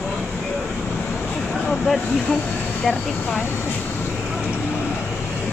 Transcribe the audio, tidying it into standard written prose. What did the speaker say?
Agad yung 35.